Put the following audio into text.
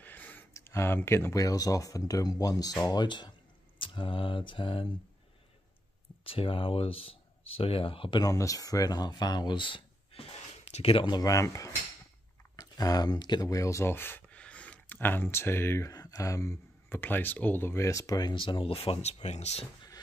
Getting the wheels off and doing one side. 10, 2 hours. So yeah, I've been on this for 3.5 hours to get it on the ramp, get the wheels off, and to replace all the rear springs and all the front springs.